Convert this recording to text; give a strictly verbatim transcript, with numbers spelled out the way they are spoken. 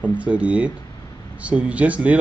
From thirty-eight. So you just laid.